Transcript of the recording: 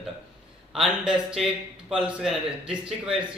And state pulse కానీ district wise.